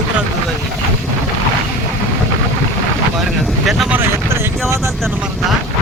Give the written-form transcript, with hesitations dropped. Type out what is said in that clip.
சூப்பராக இருக்குது பாருங்க. பாருங்க, தென்னை மரம் எத்தனை எங்கே பார்த்தாலும் தென்னை மரம் தான்.